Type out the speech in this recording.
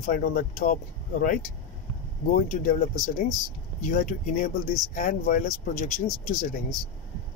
Find on the top right, go into developer settings. You have to enable this and wireless projections to settings.